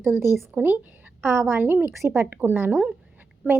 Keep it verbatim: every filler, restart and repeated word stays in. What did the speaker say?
తీసుకుని ఆవాల్ని మిక్సీ పట్టుకున్నాను.